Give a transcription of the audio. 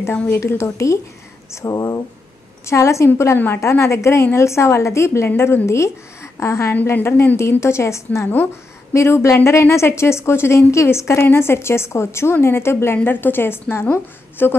వీటితోటి. సో చాలా సింపుల్ అనమాట. నా దగ్గర ఇనల్సా వాళ్ళది బ్లెండర్ ఉంది, హ్యాండ్ బ్లెండర్. నేను దీంతో చేస్తున్నాను. మీరు బ్లెండర్ అయినా సెట్ చేసుకోవచ్చు, దీనికి విస్కర్ అయినా సెట్ చేసుకోవచ్చు. నేనైతే బ్లెండర్తో చేస్తున్నాను. సో